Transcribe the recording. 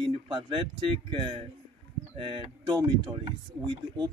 In pathetic dormitories with.